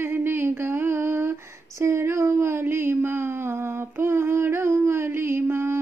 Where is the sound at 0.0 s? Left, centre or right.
Right.